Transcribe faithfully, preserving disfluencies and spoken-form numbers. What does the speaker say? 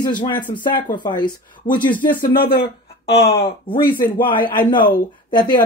Ransom sacrifice, which is just another uh, reason why I know that they are.